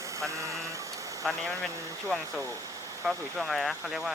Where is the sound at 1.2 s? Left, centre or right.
Centre.